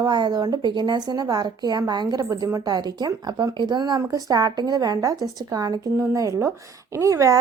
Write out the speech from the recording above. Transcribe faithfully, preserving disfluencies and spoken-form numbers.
ആയതുകൊണ്ട് ബിഗിനേഴ്സിന് വർക്ക് ചെയ്യാൻ ഭയങ്കര ബുദ്ധിമുട്ടായിരിക്കും. അപ്പം ഇതൊന്നും നമുക്ക് സ്റ്റാർട്ടിങ്ങിൽ വേണ്ട, ജസ്റ്റ് കാണിക്കുന്നേ ഉള്ളൂ. ഇനി വേറെ.